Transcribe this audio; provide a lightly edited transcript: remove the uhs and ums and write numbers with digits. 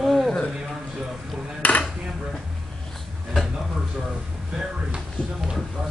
In the arms of Orlando Scandrick, and the numbers are very similar.